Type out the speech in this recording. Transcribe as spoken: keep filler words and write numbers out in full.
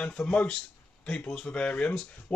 For most people's vivariums.